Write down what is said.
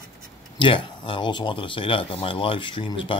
Yeah, I also wanted to say that my live stream is back.